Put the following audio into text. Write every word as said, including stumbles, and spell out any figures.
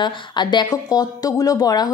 আর দেখো কতগুলো বড়া।